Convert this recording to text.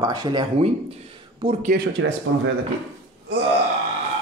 Baixo ele é ruim, porque, deixa eu tirar esse pano velho daqui.